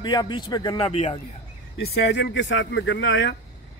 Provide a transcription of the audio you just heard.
यहाँ बीच में गन्ना भी आ गया, इस सहजन के साथ में गन्ना आया।